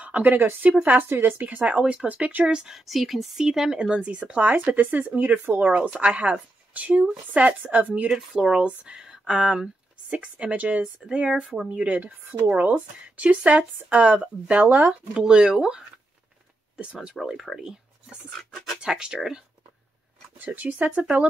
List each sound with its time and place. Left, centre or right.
0.0 s speech: right
0.6 s speech: right
1.0 s speech: right
2.5 s speech: centre
2.9 s speech: centre; by 8.1 s right
8.3 s speech: centre
10.0 s speech: right; by 17.7 s centre
18.4 s speech: centre
18.8 s speech: centre
20.3 s speech: right